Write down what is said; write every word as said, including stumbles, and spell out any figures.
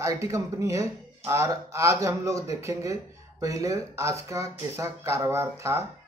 I T company है। और आज हम लोग देखेंगे पहले आज का कैसा कारोबार था।